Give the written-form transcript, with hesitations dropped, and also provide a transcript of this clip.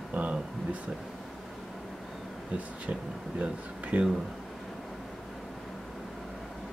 This side. Let's check. Yes, pale.